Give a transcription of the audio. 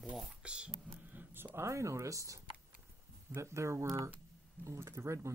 Blocks. So I noticed that there were, look at the red one.